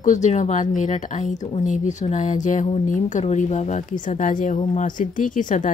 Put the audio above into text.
कुछ दिनों बाद मेरठ आई तो उन्हें भी सुनाया। जय हो नीम करोली बाबा की सदा जय हो, माँ सिद्धि की सदा।